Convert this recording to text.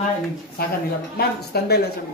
Saka nila. Ma'am, standby lang sa.